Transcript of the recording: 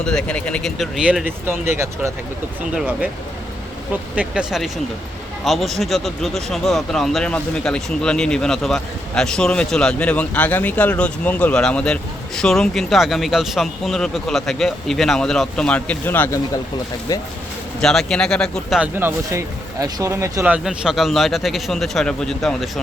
মধ্যে দেখেন, এখানে কিন্তু রিয়েল স্টোন দিয়ে কাজ করা থাকবে খুব সুন্দরভাবে। প্রত্যেকটা শাড়ি সুন্দর। অবশ্যই যত দ্রুত সম্ভব আপনারা অনলাইনের মাধ্যমে কালেকশনগুলো নিয়ে নেবেন অথবা শোরুমে চলে আসবেন। এবং আগামীকাল রোজ মঙ্গলবার আমাদের শোরুম কিন্তু আগামীকাল সম্পূর্ণরূপে খোলা থাকবে। ইভেন আমাদের অত্র মার্কেট জন্য আগামীকাল খোলা থাকবে। যারা কেনাকাটা করতে আসবেন অবশ্যই শোরুমে চলে আসবেন। সকাল 9টা থেকে সন্ধ্যে 6টা পর্যন্ত আমাদের।